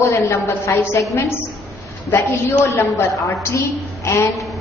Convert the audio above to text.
And lumbar 5 segments, the iliolumbar artery and